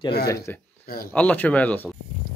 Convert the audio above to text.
Gələcəkdir. Bəli. Allah köməyiniz olsun.